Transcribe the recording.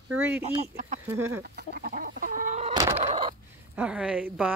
We're ready to eat. All right, bye.